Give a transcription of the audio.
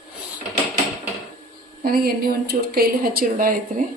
ನನಗೆ ಎಣ್ಣೆ ಒಂಚೂರು ಕೈಲಿ ಹಚ್ಚಿ ರೂಢ ಐತ್ರಿ.